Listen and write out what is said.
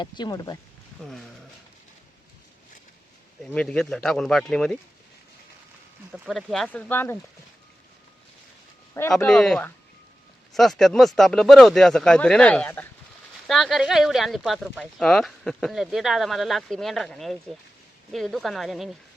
चिमूटभर. ते मीठ घेतलं टाकून बाटलीमध्ये. आता परत हे असंच बांधून ठेवते. होईल का बाबा? सस्त्यात मस्त आपलं बरं होते असं काहीतरी नाही मस्त आहे. आता साखर आहे का एवढी आणली 5 रुपयाची. का? हा? म्हणलं दे दादा, मला लागते, मेंढरा का न्यायची. दिली दुकानवाल्याने मी.